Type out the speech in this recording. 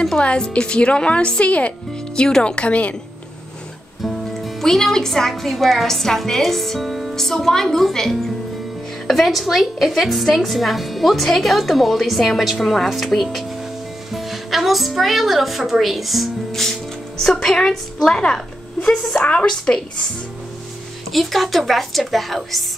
Simple as, if you don't want to see it, you don't come in. We know exactly where our stuff is, so why move it? Eventually, if it stinks enough, we'll take out the moldy sandwich from last week. And we'll spray a little Febreze. So parents, let up. This is our space. You've got the rest of the house.